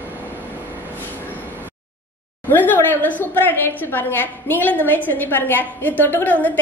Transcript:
உளுந்து வடை எவ்வளோ சூப்பராக ரெடி ஆயிடுச்சு பாருங்க. நீங்களும் இந்த மாதிரி செஞ்சு பாருங்க. இது தொட்டு கூட வந்து.